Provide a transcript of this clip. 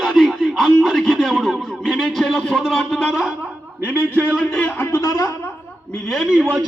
అది అందరికీ దేవుడు. మేమేం చేయాలి సోదరా అంటున్నారా? మేమేం చేయాలంటే అంటున్నారా? మీరేమి ఇవ్వాలి?